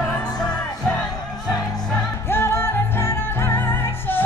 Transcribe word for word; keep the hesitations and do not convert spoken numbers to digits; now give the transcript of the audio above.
Shine, shine, shine. Come on, let's let our light shine.